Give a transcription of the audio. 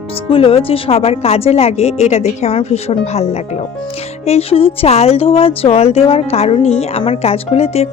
টিপসগুলো যে সবার কাজে লাগে এটা দেখে আমার ভীষণ ভাল লাগলো। এই শুধু চাল ধোয়া জল দেওয়ার কারণেই আমার গাছগুলোতে।